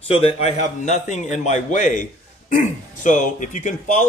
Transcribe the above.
so that I have nothing in my way. So if you can follow